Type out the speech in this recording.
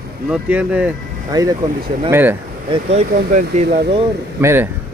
No tiene aire acondicionado. Mire. Estoy con ventilador. Mire.